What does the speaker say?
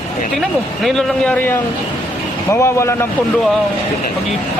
Tingnan mo, ngayon lang nangyari ang mawawala ng pondo ang.